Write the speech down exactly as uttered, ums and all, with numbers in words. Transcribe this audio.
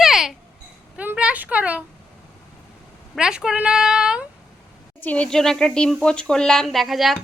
তুমি ব্রাশ করো, ব্রাশ করে নাও। চিনির জন্য একটা ডিম পোচ করলাম, দেখা যাক।